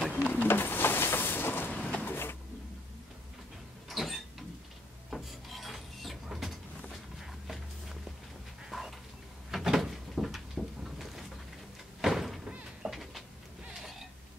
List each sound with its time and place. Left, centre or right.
0.1 s vehicle: left
2.0 s printer: left
3.9 s rodents: centre
5.1 s vehicle: centre
8.6 s dog: centre
9.5 s a sound: centre
12.0 s door: centre
12.8 s goat: centre
13.7 s a sound: centre